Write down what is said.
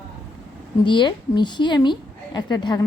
দিয়ে মিশিয়ে আমি একটা ঢাকনা।